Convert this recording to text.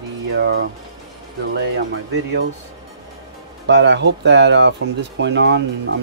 The delay on my videos. But I hope that from this point on, I'm